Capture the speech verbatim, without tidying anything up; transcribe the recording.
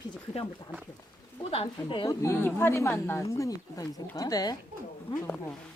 피지 그 다음부터 안 펴. 꽃 안 피대요. 이파리만 나지. 은근히 이쁘다 이 색깔. 웃기대. 정보.